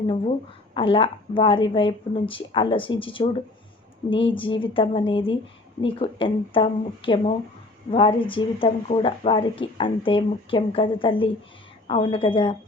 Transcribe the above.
నువ్వు అలా వారి వైపు నుంచి ఆలోచించి చూడు. నీ జీవితం అనేది నీకు ఎంత ముఖ్యమో వారి జీవితం కూడా వారికి అంతే ముఖ్యం కదా తల్లి. అవును కదా?